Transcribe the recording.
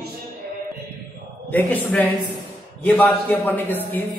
देखिए स्टूडेंट्स, ये बात की अपन ने किसकी?